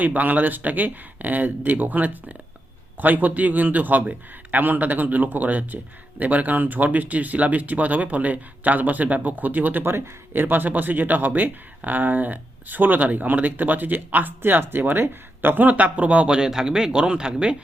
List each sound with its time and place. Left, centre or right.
0.0 s a man's voice: right
9.8 s a man's voice: right; by 17.6 s centre